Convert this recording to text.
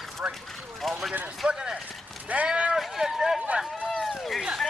Great. Oh, look at this. Look at this. There's the difference. You see?